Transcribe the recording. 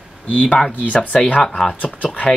224克嚇，足足輕。